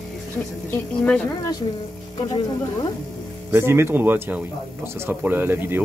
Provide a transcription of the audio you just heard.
Imaginons là, quand je mets mon doigt. Vas-y, mets ton doigt, tiens, oui. Ça sera pour la vidéo.